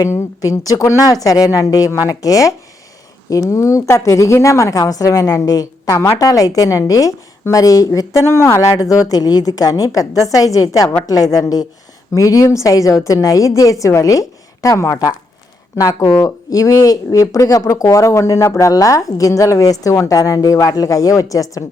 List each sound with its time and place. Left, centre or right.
0.4 s a woman's voice: left
8.8 s a woman's voice: left